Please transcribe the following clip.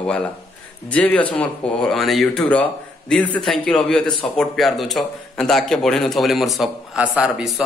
ହେଲା। ଯେ ବି ଅଛ ମୋର୍ ମାନେ ୟୁଟ୍ୟୁବର, ଦିଲ ସେ thank you, love you, ଏତେ ସପୋର୍ଟ ପ୍ୟାର ଦଉଛ, ଏନ୍ତା ଆଗକେ ବଢ଼େଇ ନଥ ବୋଲି ମୋର୍ ସବ୍ ଆଶା ଆର୍ ବିଶ୍ୱାସ।